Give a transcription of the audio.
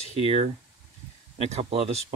Here and a couple other spots.